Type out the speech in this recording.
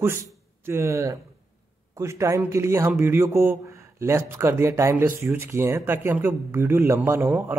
कुछ टाइम के लिए हम वीडियो को लेस कर दिए, time less use किए हैं ताकि हमके वीडियो लंबा ना हो और।